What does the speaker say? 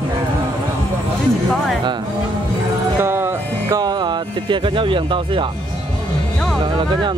Koj tiag tiag koj nyob Vias ntau xwb yom? Los koj nyob